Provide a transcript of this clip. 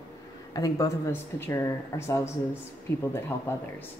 I think both of us picture ourselves as people that help others.